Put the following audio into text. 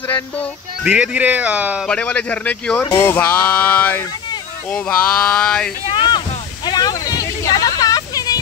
Rainbow. धीरे धीरे बड़े वाले झरने की ओर। ओ भाई, ओ भाई। आराम से, ज्यादा पास में नहीं।